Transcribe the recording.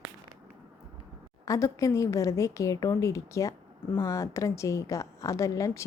അതൊക്കെ നീ വെറുതെ കേട്ടോണ്ടിരിക്കുക മാത്രം ചെയ്യുക. അതെല്ലാം.